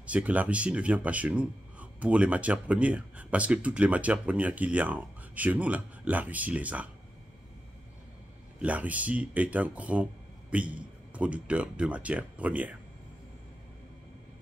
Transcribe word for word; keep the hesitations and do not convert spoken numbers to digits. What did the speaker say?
C'est que la Russie ne vient pas chez nous pour les matières premières. Parce que toutes les matières premières qu'il y a chez nous, là, la Russie les a. La Russie est un grand pays producteur de matières premières.